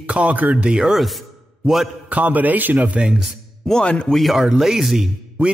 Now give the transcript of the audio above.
conquered the earth? What combination of things? One, we are lazy. We